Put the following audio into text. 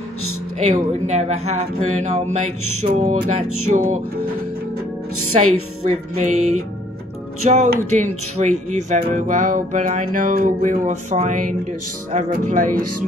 It will never happen. I'll make sure that you're safe with me. Joe didn't treat you very well, but I know we will find a replacement.